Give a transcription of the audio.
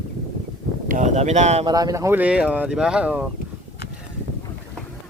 Oh, dami na, marami nang huli, oh, di ba? Oh.